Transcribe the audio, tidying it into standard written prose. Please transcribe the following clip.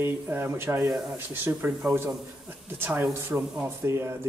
Which I actually superimposed on the tiled front of the